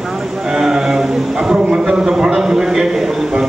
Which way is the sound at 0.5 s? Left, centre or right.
Centre.